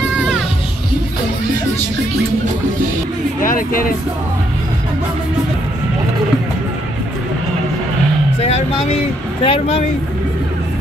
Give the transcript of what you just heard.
Got it, Katie. Say hi to mommy. Say hi to mommy.